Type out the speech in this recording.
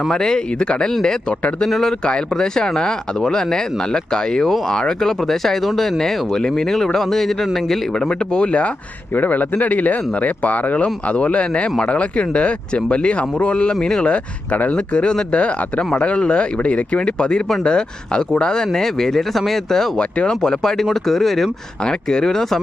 ഇത് കടലിന്റെ തൊട്ടടുത്ത് തന്നെയുള്ള ഒരു കായൽ പ്രദേശമാണ്. അതുപോലെ തന്നെ നല്ല കയവും ആഴമൊക്കെയുള്ള പ്രദേശമായതുകൊണ്ട് തന്നെ വലിയ മീനുകൾ ഇവിടെ വന്നു കഴിഞ്ഞിട്ടുണ്ടെങ്കിൽ ഇവിടെ വിട്ട് പോവില്ല. ഇവിടെ വെള്ളത്തിന്റെ അടിയിൽ നിറയെ പാറകളും അതുപോലെ തന്നെ മടകളൊക്കെ ഉണ്ട്. ചെമ്പല്ലി, ഹമുറു പോലുള്ള മീനുകൾ കടലിൽ നിന്ന് കയറി വന്നിട്ട് അത്തരം മടകളിൽ ഇവിടെ ഇരയ്ക്ക് വേണ്ടി പതിയിരിപ്പുണ്ട്. അത് കൂടാതെ തന്നെ വേലിയേറ്റ സമയത്ത് വറ്റുകളും പൊലപ്പായിട്ട് ഇങ്ങോട്ട് കയറി വരും. അങ്ങനെ കയറി വരുന്ന